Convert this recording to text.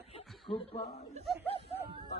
Goodbye.